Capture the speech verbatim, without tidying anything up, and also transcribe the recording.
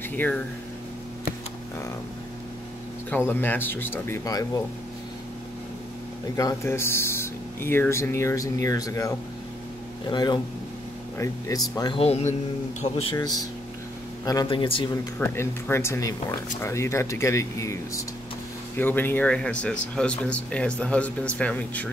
Here, um, it's called the Master Study Bible. I got this years and years and years ago, and I don't, I it's by Holman Publishers. I don't think it's even pr- in print anymore. Uh, you'd have to get it used. If you open here, it has this husband's, it has the husband's family tree.